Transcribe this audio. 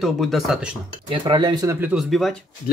Этого будет достаточно. И отправляемся на плиту взбивать.